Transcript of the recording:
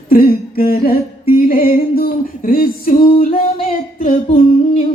തൃക്കരത്തിലേന്തും തൃശൂലമെത്ര പുണ്യം.